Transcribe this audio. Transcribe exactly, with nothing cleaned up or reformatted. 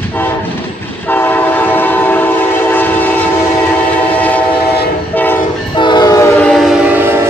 (no speech)